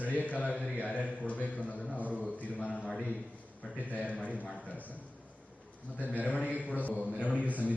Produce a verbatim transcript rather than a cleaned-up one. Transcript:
ಸ್ಥಳೀಯ ಕಲಾವಿದರಿಗೆ ಯಾರ್ಯಾರು ಕೊಡಬೇಕು ಅನ್ನೋದನ್ನ ಅವರು ತೀರ್ಮಾನ ಮಾಡಿ ಪಟ್ಟಿ ತಯಾರು ಮಾಡಿ ಮಾಡ್ತಾರೆ ಸರ್. ಮತ್ತೆ ಮೆರವಣಿಗೆ ಕೂಡ ಮೆರವಣಿಗೆ ಸಮಿತಿ.